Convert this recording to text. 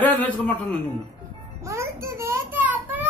నేర్చుకోమంటున్నాను నిన్ను.